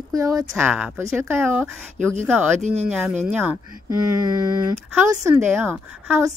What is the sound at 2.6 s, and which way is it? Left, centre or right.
Speech, right.